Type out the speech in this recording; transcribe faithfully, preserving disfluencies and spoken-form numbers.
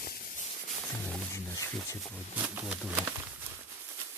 Tyle ludzi na świecie głoduje.